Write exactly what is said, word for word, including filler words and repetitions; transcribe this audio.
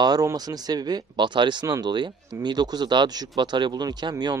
Ağır olmasının sebebi bataryasından dolayı. Mi dokuzda daha düşük batarya bulunurken Mi on.